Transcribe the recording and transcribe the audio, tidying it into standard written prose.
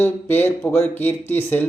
பேர் புகழ் கீர்த்தி.